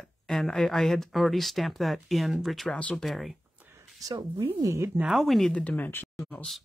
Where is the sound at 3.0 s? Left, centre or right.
Centre.